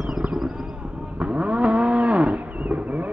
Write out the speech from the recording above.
(no speech)